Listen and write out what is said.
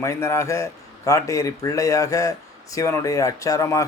மைந்தனாக, காட்டேரி பிள்ளையாக, சிவனுடைய அச்சாரமாக.